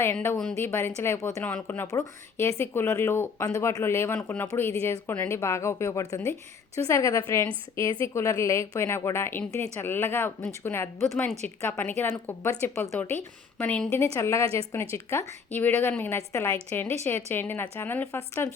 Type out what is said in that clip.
ఎండ ఉంది భరించలేకపోతున్నాం అనుకున్నప్పుడు, ఏసీ కూలర్లు అందుబాటులో లేవనుకున్నప్పుడు ఇది చేసుకోండి, బాగా ఉపయోగపడుతుంది. చూసారు కదా friends, AC cooler లేకపోయినా కూడా ఇంటిని చల్లగా ఉంచుకునే అద్భుతమైన చిట్కా, పనికిరాని కొబ్బరి చిప్పలతోటి మన ఇంటిని చల్లగా చేసుకునే చిట్కా. ఈ వీడియో కానీ మీకు నచ్చితే లైక్ చేయండి, షేర్ చేయండి. నా ఛానల్ని ఫస్ట్ టైం